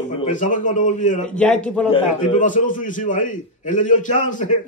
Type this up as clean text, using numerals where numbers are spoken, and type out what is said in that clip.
Pensaba que cuando volviera, ya el tipo no estaba. El tipo iba a hacer lo suyo y se iba ahí. Él le dio chance.